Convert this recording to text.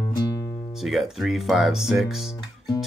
So you got 3, 5, 6,